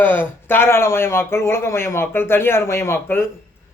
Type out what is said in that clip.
தாராளமயமாக்கல், உலகமயமாக்கல், தனியார் மயமாக்கல்.